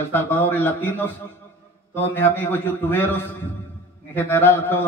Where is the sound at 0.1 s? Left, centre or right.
Centre.